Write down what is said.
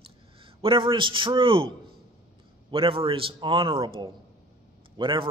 Whatever is true, whatever is honorable, whatever